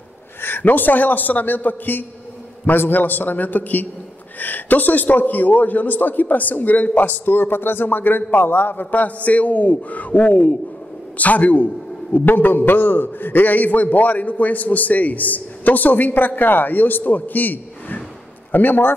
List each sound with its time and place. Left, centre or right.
0.4 s a man's voice: left